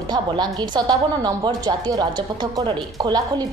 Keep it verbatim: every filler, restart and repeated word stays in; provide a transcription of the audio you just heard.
ଖୋର୍ଦ୍ଧା ବଲାଙ୍ଗୀର ସତାବନ ନମ୍ବର ଜାତୀୟ ରାଜପଥ କଡ଼ରେ ଖୋଲାଖୋଲି।